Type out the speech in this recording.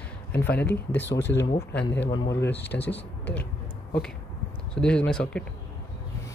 And finally this source is removed, and here one more resistance is there. Okay, so this is my circuit.